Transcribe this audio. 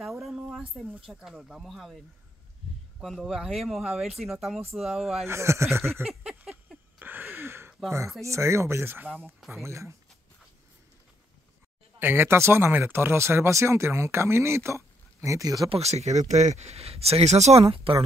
Ahora no hace mucha calor, vamos a ver. Cuando bajemos a ver si no estamos sudados o algo. Vamos a seguir. Seguimos, belleza. Vamos, seguimos. Ya. En esta zona, mire, torre de observación, tiene un caminito. Nítido, yo sé porque si quiere usted seguir esa zona, pero